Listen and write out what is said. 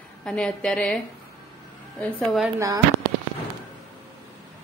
અને અત્યારે સવારના.